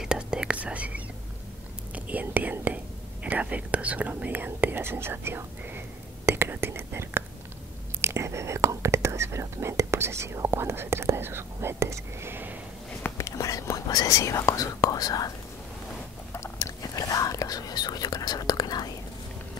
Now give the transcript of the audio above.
De éxtasis y entiende el afecto solo mediante la sensación de que lo tiene cerca. El bebé concreto es ferozmente posesivo cuando se trata de sus juguetes. Mi hermana es muy posesiva con sus cosas. Es verdad, lo suyo es suyo, que no se lo toque nadie.